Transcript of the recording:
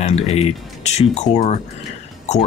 And a 2-core Core.